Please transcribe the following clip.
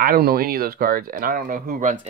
I don't know any of those cards, and I don't know who runs